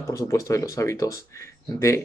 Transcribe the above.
Por supuesto, de los hábitos de